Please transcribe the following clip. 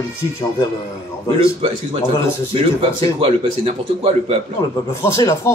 Politique envers Mais le peuple, excuse-moi, mais le peuple, c'est quoi? Le peuple, c'est n'importe quoi, le peuple. Non, le peuple français, la France.